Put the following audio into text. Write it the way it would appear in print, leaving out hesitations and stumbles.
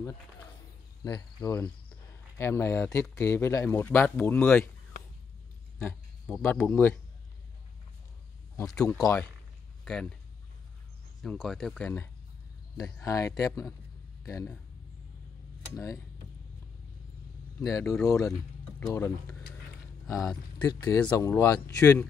Đây, Roland. Em này thiết kế với lại một bát 40. Này, một bát 40. Một chung còi kèn. Chung còi tép kèn này. Đây, hai tép nữa, kèn nữa. Đấy. Đây là đôi Roland. Roland thiết kế dòng loa chuyên.